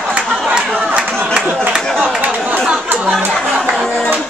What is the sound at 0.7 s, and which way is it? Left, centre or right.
Chatter, right.